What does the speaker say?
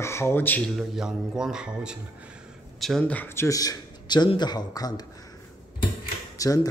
好极了，阳光好极了，真的，这是真的好看的，真的。